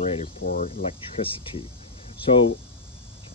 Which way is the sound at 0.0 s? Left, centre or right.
Left.